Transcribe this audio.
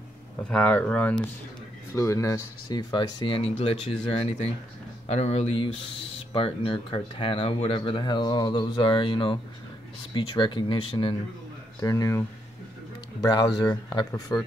Of how it runs, fluidness, see if I see any glitches or anything. I don't really use Spartan or Cortana, whatever the hell all those are, you know, speech recognition and their new browser. I prefer